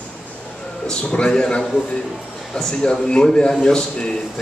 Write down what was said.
Subrayar algo que hace ya 9 años que